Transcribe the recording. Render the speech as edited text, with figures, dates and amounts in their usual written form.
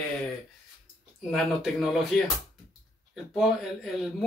Nanotecnología. El